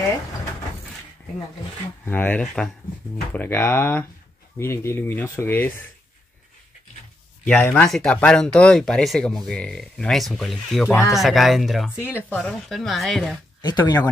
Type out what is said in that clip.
Venga, que A ver, por acá. Miren qué luminoso que es. Y además se taparon todo y parece como que no es un colectivo cuando estás acá adentro. Sí, le forramos todo en madera. Esto vino con